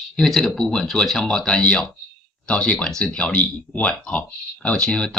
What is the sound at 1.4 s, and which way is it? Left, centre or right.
Speech, left.